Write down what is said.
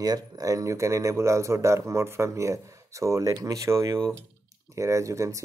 Here, and you can enable also dark mode from here. So let me show you here. As you can see.